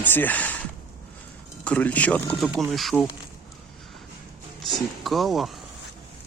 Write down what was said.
Крильчатку таку знайшов. Цікаво.